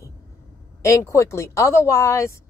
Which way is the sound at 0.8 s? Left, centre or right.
Left.